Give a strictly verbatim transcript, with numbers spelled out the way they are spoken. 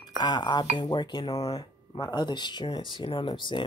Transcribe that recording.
I, I've been working on my other strengths, you know what I'm saying?